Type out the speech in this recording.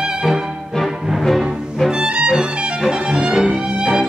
(no speech)